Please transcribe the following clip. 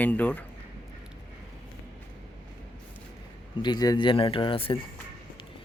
Main door, diesel generator আছে।